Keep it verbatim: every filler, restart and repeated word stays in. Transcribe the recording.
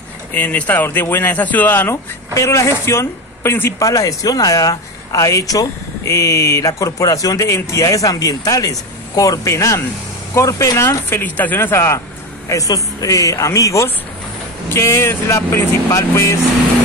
En esta labor de buena esa ciudadano, pero la gestión principal, la gestión ha, ha hecho eh, la Corporación de Entidades Ambientales, Corpenam. Corpenam, felicitaciones a, a estos eh, amigos, que es la principal, pues,